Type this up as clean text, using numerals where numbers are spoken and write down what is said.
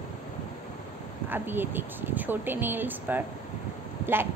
अब ये देखिए छोटे नेल्स पर ब्लैक।